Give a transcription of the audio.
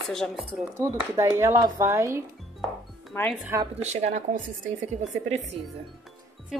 Você já misturou tudo, que daí ela vai mais rápido chegar na consistência que você precisa. Se